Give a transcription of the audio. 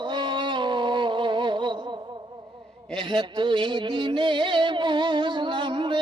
তুই দিনে বুঝলাম।